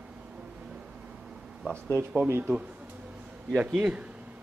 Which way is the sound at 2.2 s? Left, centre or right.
Right.